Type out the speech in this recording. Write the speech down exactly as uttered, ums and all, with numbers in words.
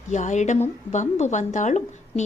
யாரிடமும் வம்பு வந்தாலும் நீ.